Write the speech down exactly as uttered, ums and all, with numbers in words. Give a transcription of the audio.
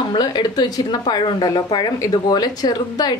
നമ്മൾ എടുത്തു വെച്ചിരുന്ന പഴം ഉണ്ടല്ലോ, പഴം ഇതുപോലെ ചെറുതായിട്ട്